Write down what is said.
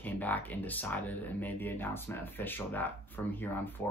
Came back and decided and made the announcement official that from here on forward,